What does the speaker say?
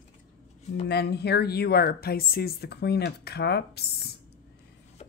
And then here you are, Pisces, the Queen of Cups.